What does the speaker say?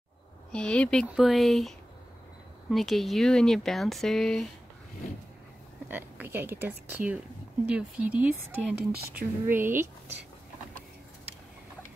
Hey, big boy. Look at you and your bouncer. We gotta get those cute little feeties standing straight.